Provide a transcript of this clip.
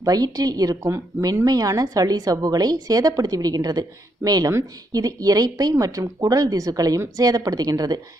வயிற்றில் இருக்கும் மென்மையான சளி சவ்வுகளை சேதப்படுத்தி விடுகின்றது. மேலும் இது இரைப்பை மற்றும் குடல் திசுக்களையும் சேதப்படுத்துகின்றது.